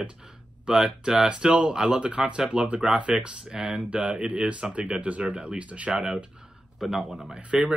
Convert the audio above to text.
But still, I love the concept, love the graphics, and it is something that deserved at least a shout out, but not one of my favorites.